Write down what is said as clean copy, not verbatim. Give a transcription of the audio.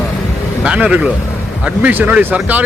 ಬ್ಯಾನರ್ಗಳು, admission ನೋಡಿ ಸರ್ಕಾರಿ.